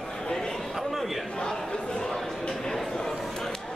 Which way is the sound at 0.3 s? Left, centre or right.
Centre.